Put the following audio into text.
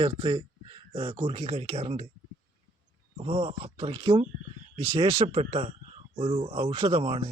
ചേർത്ത് കുറുക്കി കഴിക്കാറുണ്ട്. അപ്പോൾ അത്രയ്ക്കും വിശേഷപ്പെട്ട ഒരു ഔഷധമാണ്.